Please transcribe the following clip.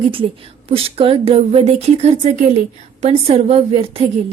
बघितले. पुष्कळ द्रव्य देखील खर्च केले, पण सर्व व्यर्थ गेले.